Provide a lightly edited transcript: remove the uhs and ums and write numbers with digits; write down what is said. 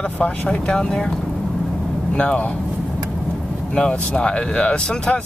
A flashlight down there? No. No, it's not. Sometimes.